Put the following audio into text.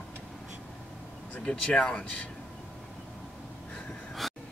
It's a good challenge.